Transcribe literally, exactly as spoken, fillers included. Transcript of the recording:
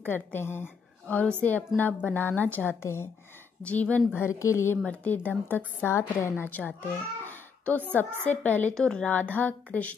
करते हैं और उसे अपना बनाना चाहते हैं, जीवन भर के लिए मरते दम तक साथ रहना चाहते हैं, तो सबसे पहले तो राधा कृष्ण।